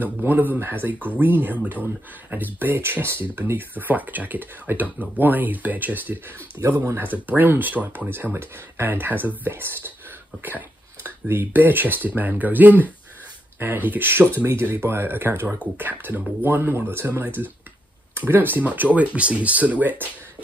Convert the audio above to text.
That one of them has a green helmet on and is bare-chested beneath the flak jacket. I don't know why he's bare-chested. The other one has a brown stripe on his helmet and has a vest. Okay, the bare-chested man goes in and he gets shot immediately by a character I call Captain Number One, one of the Terminators. We don't see much of it. We see his silhouette.